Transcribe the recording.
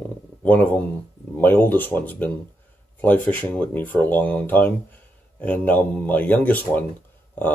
One of them, my oldest one's been fly fishing with me for a long, long time. And now my youngest one,